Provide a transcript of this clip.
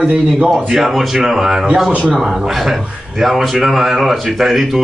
Dei negozi. Diamoci una mano. Diamoci una mano. Ecco. Diamoci una mano, la città è di tutti.